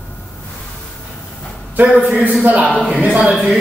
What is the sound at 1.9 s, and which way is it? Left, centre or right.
A man's voice, right.